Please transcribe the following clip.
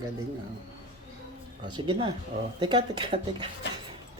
Galing, oh. Oh, sige na. Oh, teka, teka, teka.